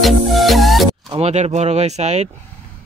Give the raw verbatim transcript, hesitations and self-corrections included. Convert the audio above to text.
আমাদের বড় ভাই সাইদ।